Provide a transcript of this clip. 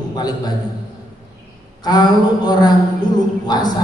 Paling banyak. Kalau orang dulu puasa.